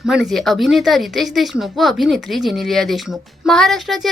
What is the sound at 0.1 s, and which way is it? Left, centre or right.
Speech, centre.